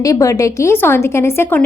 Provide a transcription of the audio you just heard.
బర్త్డేకి. సో అందుకనేసి కొన్ని